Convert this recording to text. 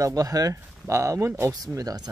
할 마음은 없습니다.